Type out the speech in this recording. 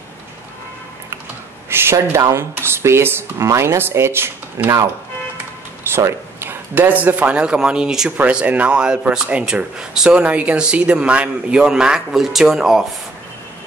Shutdown space minus H now. Sorry, that's the final command you need to press, and now I'll press enter. So now you can see your Mac will turn off.